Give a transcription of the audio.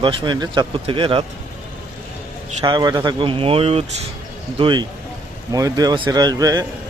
10 মিনিটে চাঁদপুর থেকে রাত 12:30 থাকবে ময়ূর 2। ময়ূর 2 আবার সেরে আসবে।